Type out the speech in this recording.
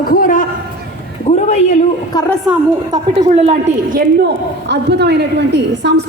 అఘోర, గురవయ్యలు, కర్రసాము, తప్పిటిగుళ్ళు లాంటి ఎన్నో అద్భుతమైనటువంటి సాంస్కృతిక.